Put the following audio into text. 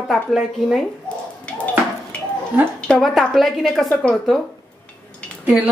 तापलाय की नाही? तवा तापलाय की नाही कसं कळतं? तेल.